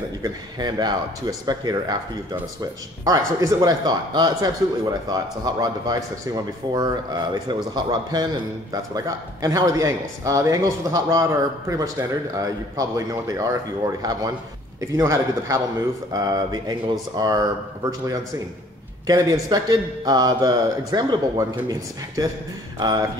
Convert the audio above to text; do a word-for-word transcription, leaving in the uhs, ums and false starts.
That you can hand out to a spectator after you've done a switch. All right, so is it what I thought? Uh, it's absolutely what I thought. It's a hot rod device. I've seen one before. Uh, they said it was a hot rod pen, and that's what I got. And how are the angles? Uh, the angles for the hot rod are pretty much standard. Uh, you probably know what they are if you already have one. If you know how to do the paddle move, uh, the angles are virtually unseen. Can it be inspected? Uh, the examinable one can be inspected. Uh, if